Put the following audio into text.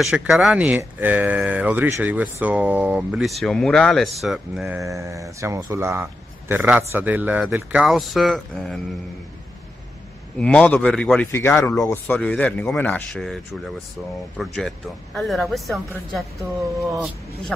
Ceccarani, l'autrice di questo bellissimo murales, siamo sulla terrazza del Caos, un modo per riqualificare un luogo storico di Terni. Come nasce, Giulia, questo progetto? Allora, questo è un progetto, diciamo,